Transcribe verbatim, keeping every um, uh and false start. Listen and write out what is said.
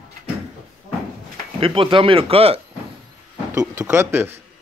People tell me to cut. To, to cut this.